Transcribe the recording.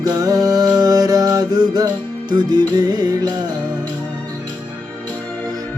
రాదుగా తుది వేళ.